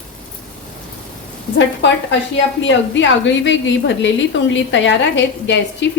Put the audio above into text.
झटपट अशी आपली अगदी आगळी वेगळी भरलेली तोंडली तयार आहेत. गॅसची.